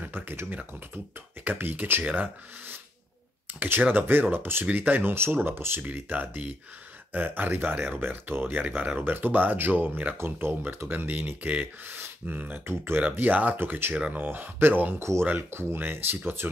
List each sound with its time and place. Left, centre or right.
0.1 s speech: right
5.9 s speech: right
10.1 s speech: right
11.1 s speech: right
13.2 s speech: right
15.0 s speech: right
15.2 s speech: right